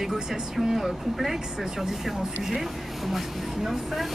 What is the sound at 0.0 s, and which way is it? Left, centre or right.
Speech, centre.